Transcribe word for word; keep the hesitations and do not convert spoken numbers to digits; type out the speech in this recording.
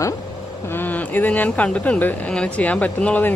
ഇത് ഞാൻ കണ്ടിട്ടുണ്ട്, എങ്ങനെ ചെയ്യാൻ പറ്റുന്നുള്ളത്.